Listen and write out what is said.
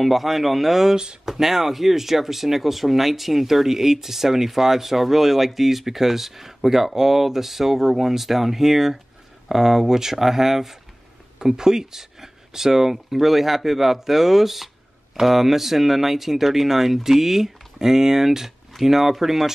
I'm behind on those. Now here's Jefferson nickels from 1938 to 75. So I really like these because we got all the silver ones down here, which I have complete. So I'm really happy about those. Missing the 1939 D, and you know, I pretty much